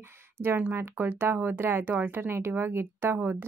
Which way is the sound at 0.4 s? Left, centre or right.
Right.